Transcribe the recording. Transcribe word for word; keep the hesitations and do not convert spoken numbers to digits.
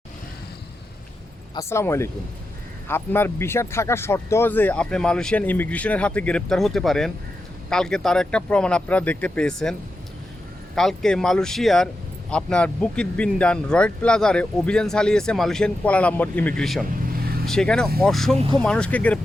আসসালামু আলাইকুম। আপনার ভিসা থাকা সত্ত্বেও যে আপনি মালয়েশিয়ান ইমিগ্রেশনের হাতে গ্রেপ্তার হতে পারেন, কালকে তার একটা প্রমাণ আপনারা দেখতে পেয়েছেন। কালকে মালয়েশিয়ার আপনার বুকিত বিন্তাং রয়্যাল প্লাজারে অভিযান চালিয়েছে Malaysian Kuala Lumpur immigration. সেখানে অসংখ্য মানুষকে গ্রেপ্তার।